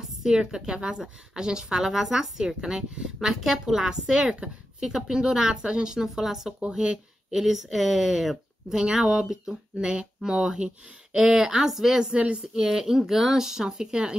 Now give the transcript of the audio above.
Cerca, que é vazar, a gente fala vazar cerca, né? Mas quer pular a cerca, fica pendurado. Se a gente não for lá socorrer, eles vêm a óbito, né? Morre. Às vezes eles engancham, fica.